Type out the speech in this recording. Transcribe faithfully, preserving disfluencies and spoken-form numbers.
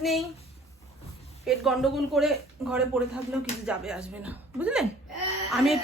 নেই, পেট গন্ডগোল করে ঘরে পড়ে থাকলেও কিছু যাবে আসবে না, বুঝলেন? আমি।